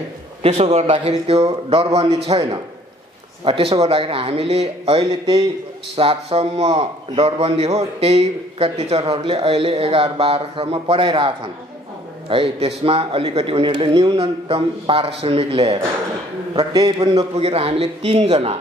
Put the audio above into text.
त्यसो गर्दाखेरि त्यो दरबन्दी छैन। त्यसो गर्दाखेरि हामीले अहिले त्यही 7सम्म दरबन्दी हो, त्यहीका टिचरहरूले अहिले 11-12सम्म पढाइरहेछन् है। त्यसमा अलिकति उनीहरूले न्यूनतम पारिश्रमिक ल्याएर र त्यही पनि नपुगेर हामीले 3 जना।